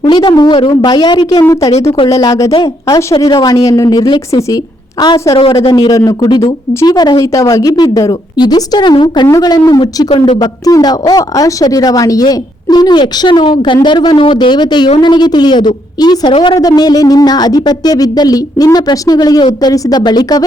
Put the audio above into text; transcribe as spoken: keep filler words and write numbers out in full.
ಉಳಿದ ಮೂವರು ಬಾಯಾರಿಕೆಯನ್ನು ತಡೆದುಕೊಳ್ಳಲಾಗದೆ ಅಶರೀರವಾಣಿಯನ್ನು ನಿರ್ಲಕ್ಷಿಸಿ ಆ ಸರೋವರದ ನೀರನ್ನು ಕುಡಿದು ಜೀವರಹಿತವಾಗಿ ಬಿದ್ದರು. ಯುಧಿಷ್ಠಿರನು ಕಣ್ಣುಗಳನ್ನು ಮುಚ್ಚಿಕೊಂಡು ಭಕ್ತಿಯಿಂದ, ಓ ಅಶರೀರವಾಣಿಯೇ, ನೀನು ಯಕ್ಷನೋ ಗಂಧರ್ವನೋ ದೇವತೆಯೋ ನನಗೆ ತಿಳಿಯದು. ಈ ಸರೋವರದ ಮೇಲೆ ನಿನ್ನ ಆಧಿಪತ್ಯವಿದ್ದಲ್ಲಿ ನಿನ್ನ ಪ್ರಶ್ನೆಗಳಿಗೆ ಉತ್ತರಿಸಿದ ಬಳಿಕವೇ.